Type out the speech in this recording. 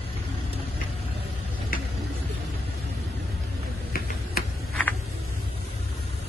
(no speech)